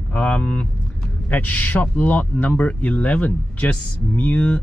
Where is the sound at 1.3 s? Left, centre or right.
Left.